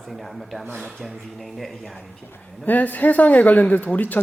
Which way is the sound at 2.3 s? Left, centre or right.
Left.